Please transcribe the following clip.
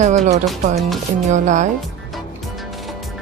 Have a lot of fun in your life.